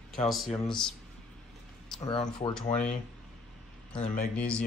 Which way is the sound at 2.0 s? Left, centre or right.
Centre.